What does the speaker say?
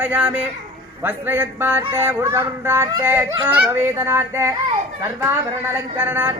వస్త్రయజ్ఞార్థే ఊర్ధ్వముండ్రార్థే యజ్ఞోపవేదనార్థే సర్వాభరణాలంకరణార్థే.